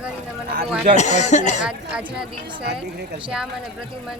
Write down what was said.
કરીને મને બહુ આનંદ થયો છે. આજના દિવસે શ્યામ અને પ્રદ્યુમન.